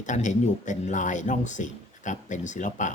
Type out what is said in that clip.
ท่านเห็นอยู่เป็นลายน่องสิงนะครับเป็นศิลปะ